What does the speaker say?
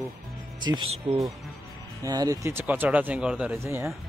चिप्सको यहाँ यति चाहिँ कचडा चाहिँ गर्दो रहेछ यहाँ।